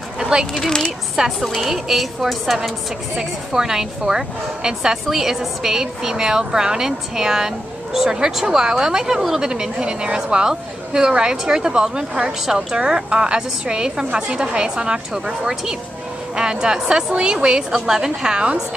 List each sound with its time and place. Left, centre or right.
0.2 s a sound: centre
0.6 s a woman's voice: centre
3.2 s a woman's voice: centre
17.8 s a woman's voice: centre